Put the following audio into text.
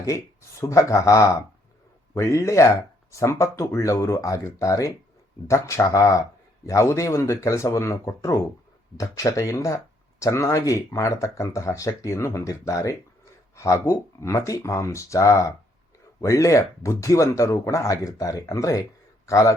ಹಾಗೆ ಸುಭಗಃ, ಒಳ್ಳೆಯ ಸಂಪತ್ತು ಉಳ್ಳವರು ಆಗಿರ್ತಾರೆ. ದಕ್ಷ, ಯಾವುದೇ ಒಂದು ಕೆಲಸವನ್ನು ಕೊಟ್ಟರೂ ದಕ್ಷತೆಯಿಂದ ಚೆನ್ನಾಗಿ ಮಾಡತಕ್ಕಂತಹ ಶಕ್ತಿಯನ್ನು ಹೊಂದಿರ್ತಾರೆ. ಹಾಗೂ ಮತಿ ಮಾಂಸ, ಒಳ್ಳೆಯ ಬುದ್ಧಿವಂತರು ಕೂಡ ಆಗಿರ್ತಾರೆ. ಅಂದರೆ ಕಾಲ.